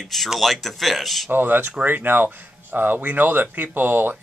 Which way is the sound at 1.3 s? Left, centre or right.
Right.